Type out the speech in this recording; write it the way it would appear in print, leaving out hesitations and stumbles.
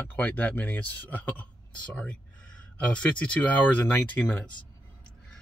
Quite that many. It's sorry. 52 hours and 19 minutes.